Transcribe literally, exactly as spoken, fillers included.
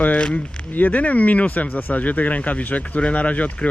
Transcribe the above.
Em, Jedynym minusem w zasadzie tych rękawiczek, który na razie odkryłem,